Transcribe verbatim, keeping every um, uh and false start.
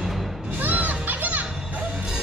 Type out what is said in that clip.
Ah, I.